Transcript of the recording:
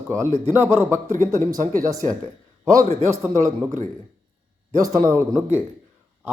ಅಲ್ಲಿ ದಿನ ಬರೋ ಭಕ್ತರಿಗಿಂತ ನಿಮ್ಮ ಸಂಖ್ಯೆ ಜಾಸ್ತಿ ಆಯ್ತೆ. ಹೋಗ್ರಿ ದೇವಸ್ಥಾನದೊಳಗೆ ನುಗ್ಗ್ರಿ, ದೇವಸ್ಥಾನದೊಳಗೆ ನುಗ್ಗಿ.